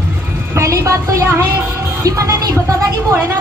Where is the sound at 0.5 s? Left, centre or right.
Right.